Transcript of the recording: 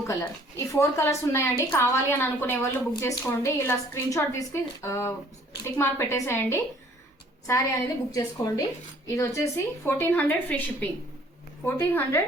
Colour. ఈ four colours ఉన్నాయండి. కావాలి అని అనుకునే వాళ్ళు బుక్ చేసుకోండి. ఇలా స్క్రీన్ షాట్ తీసుకుని టిక్ మార్క్ పెట్టేసేయండి. శారీ అనేది బుక్ చేసుకోండి. ఇది వచ్చేసి 1400 free shipping, 1400.